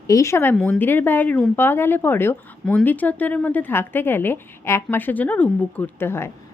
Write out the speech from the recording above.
এই সময় মন্দিরের বাইরে রুম পাওয়া গেলে পরেও মন্দির চত্বরের মধ্যে থাকতে গেলে এক মাসের জন্য রুম বুক করতে হয়।